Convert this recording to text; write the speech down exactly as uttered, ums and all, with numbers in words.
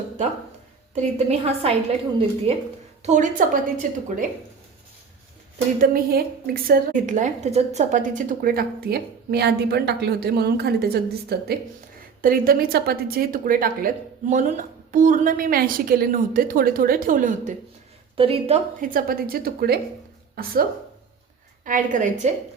शकता. तर इथं मी हा साईडला ठेवून देते थोडे चपातीचे तुकडे. तर इथं मी हे मिक्सर घेतला आहे, त्याच्यात चपातीचे तुकडे टाकते. मी आधी पण टाकले होते म्हणून खाली त्याच्यात दिसतात ते. तर इथं मी चपातीचे हे तुकडे टाकलेत, म्हणून पूर्ण मी मॅशी केले नव्हते, थोडे थोडे ठेवले होते. तर इथं हे चपातीचे तुकडे असं ॲड करायचे.